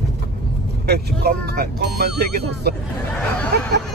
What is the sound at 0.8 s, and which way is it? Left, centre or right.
Speech, right.